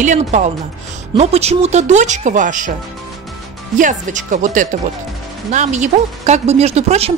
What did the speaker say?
Елена Павловна, но почему-то дочка ваша, язвочка вот эта вот, нам его, как бы, между прочим,